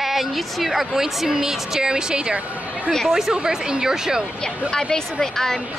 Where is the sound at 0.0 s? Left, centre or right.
Centre; by 2.3 s right.